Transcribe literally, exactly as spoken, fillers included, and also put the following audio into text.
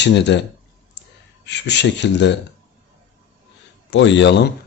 İçini de şu şekilde boyayalım.